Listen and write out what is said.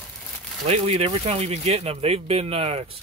Lately, every time we've been getting them, they've been